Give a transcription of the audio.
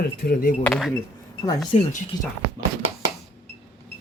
드러내고 여기를 하나 희생을 시키자.